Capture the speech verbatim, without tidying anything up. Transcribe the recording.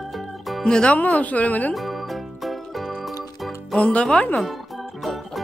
Neden bana söylemedin? Onda var mı?